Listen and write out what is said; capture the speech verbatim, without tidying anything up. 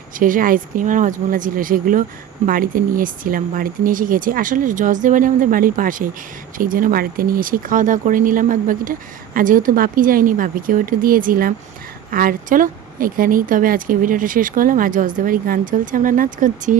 শেষে আইসক্রিম আর হজমোলা ছিল, সেগুলো বাড়িতে নিয়ে এসেছিলাম, বাড়িতে নিয়ে এসে গেছি। আসলে জজদের বাড়ি আমাদের বাড়ির পাশেই, সেই জন্য বাড়িতে নিয়ে এসেই খাওয়া দাওয়া করে নিলাম বাদ বাকিটা। আর যেহেতু বাপি যায়নি, বাপিকেও একটু দিয়েছিলাম। আর চলো এখানেই তবে আজকে ভিডিওটা শেষ করলাম। আর জজদের বাড়ি গান চলছে, আমরা নাচ করছি।